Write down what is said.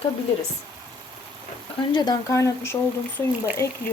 Bırakabiliriz. Önceden kaynatmış olduğum suyumu da ekliyorum.